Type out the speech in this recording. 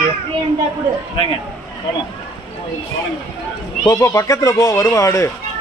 போ போ, பக்கத்தில் போ, வருமா ஆடு.